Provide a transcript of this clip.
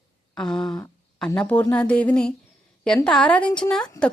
ఆ అన్నపూర్ణాదేవిని ఎంత ఆరాధించినా.